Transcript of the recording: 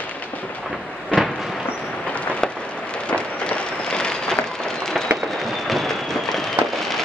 (no speech)